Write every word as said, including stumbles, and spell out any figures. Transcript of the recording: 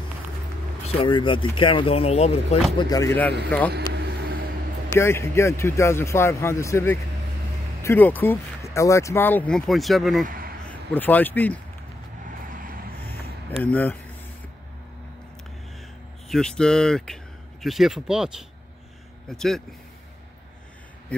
Sorry about the camera going all over the place, but gotta get out of the car. Okay, again, two thousand five Honda Civic, two-door coupe, L X model, one point seven with a five-speed. And uh, just, uh, just here for parts. That's it.